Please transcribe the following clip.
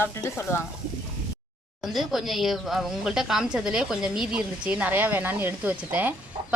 சாப்பிட்டுட்டு சொல்லுவாங்க. வந்து கொஞ்சம் உங்கள்கிட்ட காமிச்சதுலேயே கொஞ்சம் மீதி இருந்துச்சு, நிறையா வேணான்னு எடுத்து வச்சுட்டேன். இப்போ.